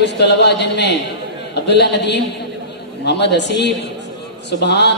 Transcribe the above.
कुछ तलबा जिनमें अब्दुल्ला नदीम, मोहम्मद हसीब, सुबहान।